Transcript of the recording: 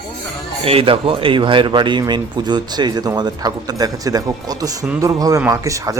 এই দেখো, এই ভাইয়ের বাড়ি মেন পুজো হচ্ছে। এই যে তোমাদের ঠাকুরটা দেখাচ্ছে, দেখো কত সুন্দরভাবে মাকে সাজা।